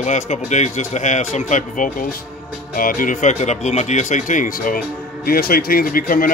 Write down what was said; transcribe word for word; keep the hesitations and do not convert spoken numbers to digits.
The last couple days just to have some type of vocals uh, due to the fact that I blew my D S eighteen. So D S eighteens will be coming